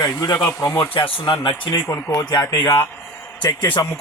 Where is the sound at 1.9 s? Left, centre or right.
Left.